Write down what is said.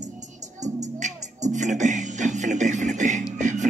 From the back, from the back, from the back.